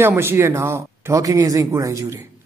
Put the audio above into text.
ယောက်မရှိတဲ့နောက်ဒေါ်ခင်ခင်စိန်ကိုယ်တိုင်ယူတယ်။